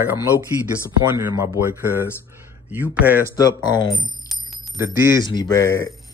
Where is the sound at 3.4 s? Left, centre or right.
Centre.